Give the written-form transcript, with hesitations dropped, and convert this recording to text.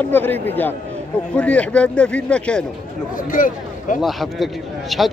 المغربية وكل أحبابنا فين ما كانوا. الله يحفظك. شحال؟